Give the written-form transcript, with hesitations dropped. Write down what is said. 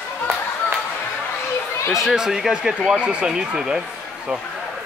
Hey, seriously, you guys get to watch this on YouTube, eh? So.